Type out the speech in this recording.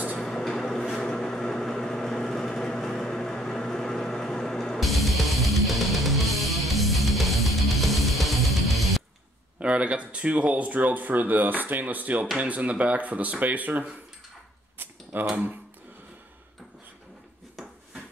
Alright, I got the two holes drilled for the stainless steel pins in the back for the spacer.